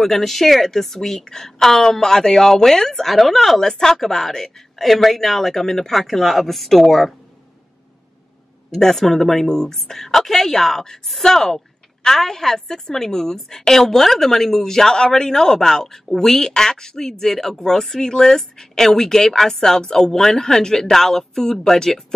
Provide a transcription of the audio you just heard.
We're going to share it this week. Are they all wins? I don't know. Let's talk about it. And right now, like, I'm in the parking lot of a store. That's one of the money moves. Okay, y'all. So I have 6 money moves, and one of the money moves y'all already know about. We actually did a grocery list and we gave ourselves a $100 food budget.